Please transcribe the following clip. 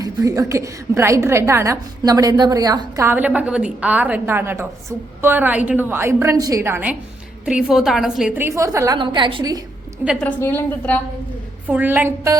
Okay, bright red ആണ്. നമ്മുടെ എന്താ പറയുക, കാവല ഭഗവതി ആ റെഡ് ആണ് കേട്ടോ. സൂപ്പർ ആയിട്ടുണ്ട്, വൈബ്രന്റ് ഷെയ്ഡാണേ. 3/4 ആണ് സ്ലീവ്. 3/4 അല്ല, നമുക്ക് ആക്ച്വലി ഇത് എത്ര സ്ലീവ് ലെങ്ത്? എത്ര ഫുൾ ലെങ്ത്?